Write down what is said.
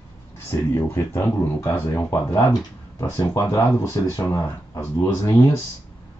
Que seria o retângulo, no caso aí é um quadrado. Para ser um quadrado, vou selecionar as duas linhas.